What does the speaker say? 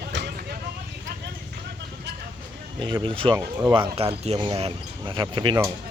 นี่ก็เป็นช่วงระหว่างการเตรียมงานนะครับท่านพี่น้อง